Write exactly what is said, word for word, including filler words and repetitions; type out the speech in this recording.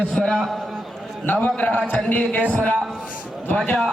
నవగ్రహ చండీకేశ్వర ధ్వజ.